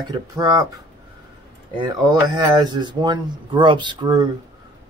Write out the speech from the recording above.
Of the prop, and all it has is one grub screw.